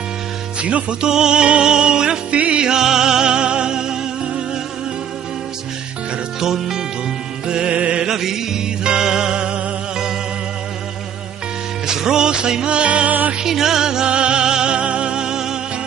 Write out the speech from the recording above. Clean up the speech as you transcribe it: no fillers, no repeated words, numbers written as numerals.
Sino fotografías, cartón donde la vida es rosa imaginada.